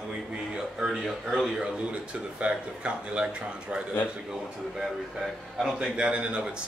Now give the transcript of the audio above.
We earlier alluded to the fact of counting electrons, right, that actually go into the battery pack. I don't think that in and of itself.